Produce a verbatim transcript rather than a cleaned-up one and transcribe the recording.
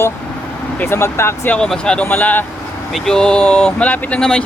Kaysa mag-taxi ako, masyadong mala, medyo malapit lang naman.